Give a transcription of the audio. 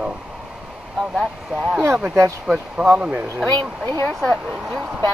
Oh, that's sad. Yeah, but that's what the problem is. I mean, here's the